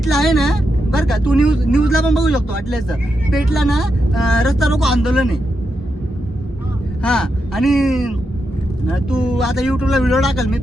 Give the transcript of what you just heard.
पेठला आहे ना बरं का, तू न्यूजला पण बघू शकतो वाटल्यास. पेठला ना रस्ता रोको आंदोलन आहे. हा, आणि तू आता युट्यूबला व्हिडिओ टाकल मी.